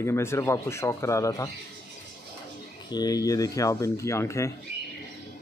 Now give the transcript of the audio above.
मैं सिर्फ आपको शौक़ करा रहा था कि ये देखिए आप इनकी आंखें।